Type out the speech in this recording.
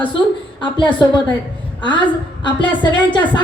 असून आपल्या सोबत आहेत. आज आपल्या सगळ्यांच्या.